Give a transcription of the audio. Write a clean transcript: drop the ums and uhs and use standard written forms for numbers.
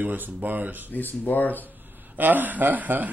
You want some bars? Need some bars.